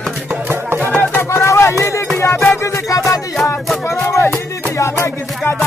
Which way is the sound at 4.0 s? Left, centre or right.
Left.